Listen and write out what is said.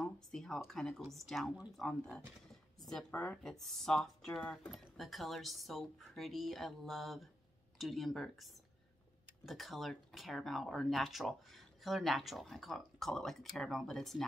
See how it kind of goes downwards on the zipper? It's softer. The color's so pretty. I love Dooney & Bourke's, the color caramel or natural. The color natural. I call it like a caramel, but it's